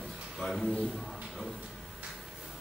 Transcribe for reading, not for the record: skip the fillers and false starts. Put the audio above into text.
By move. Nope.